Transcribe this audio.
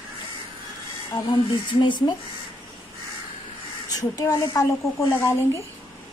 अब हम बीच में इसमें छोटे वाले पालकों को लगा लेंगे।